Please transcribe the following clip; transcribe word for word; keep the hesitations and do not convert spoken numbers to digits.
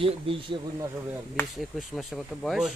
বিশ একুশ মাস হবে আর কি। বিশ একুশ মাসের মতো বয়স।